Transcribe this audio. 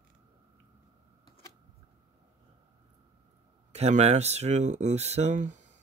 Kamasu Usum.